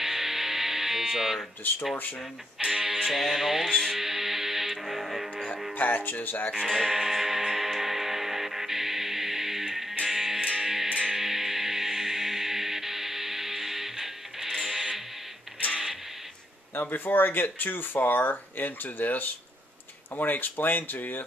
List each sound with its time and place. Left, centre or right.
0.0 s music: centre
2.6 s music: centre
5.8 s speech: left
6.5 s speech: centre
6.9 s music: centre
16.9 s speech: left